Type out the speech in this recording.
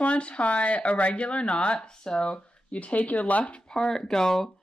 You want to tie a regular knot, so you take your left part, go